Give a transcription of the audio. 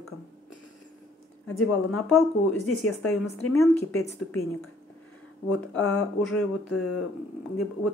Одевала на палку. Здесь я стою на стремянке 5 ступенек. Вот, а уже вот.